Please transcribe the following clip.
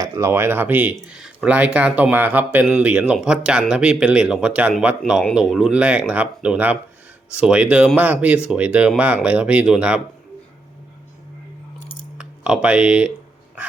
800นะครับพี่รายการต่อมาครับเป็นเหรียญหลวงพ่อจันทร์นะพี่เป็นเหรียญหลวงพ่อจันทร์วัดหนองหนูรุ่นแรกนะครับดูนะครับ สวยเดิมมากพี่สวยเดิมมากเลยครับพี่ดูนะครับ เอาไป